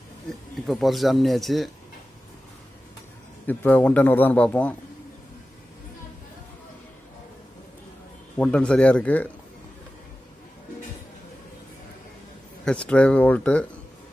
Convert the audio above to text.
இப்போ பவர் சுவிட்ச் ஆன் பண்ணியாச்சு. இப்போ 110 வருதான்னு பார்ப்போம். 110 சரியாக இருக்குது. H drive volt.